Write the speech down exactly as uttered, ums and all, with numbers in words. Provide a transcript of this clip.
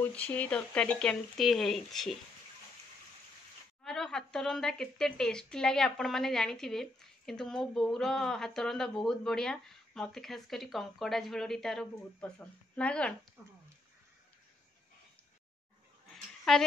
ହେଉଛି ତରକାରୀ କେମିତି ହେଇଛି। ମାର ହାତ ରନ୍ଧା କେତେ ଟେଷ୍ଟି ଲାଗେ ଆପଣମାନେ ଜାଣିଥିବେ, କିନ୍ତୁ ମୋ ବୋଉର ହାତ ରନ୍ଧା ବହୁତ ବଢ଼ିଆ। ମୋତେ ଖାସ କରି କଙ୍କଡ଼ା ଝୋଳଟି ତାର ବହୁତ ପସନ୍ଦ, ନା କ'ଣ? ଆରେ।